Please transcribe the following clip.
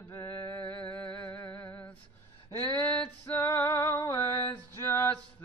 Bits. It's always just.